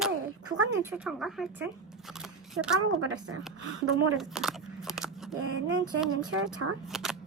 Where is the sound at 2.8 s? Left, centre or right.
Right.